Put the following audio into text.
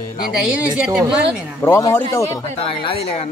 Desde ahí no hiciste mal, mira. Probamos ahorita otro. Hasta la Gladys le ganó.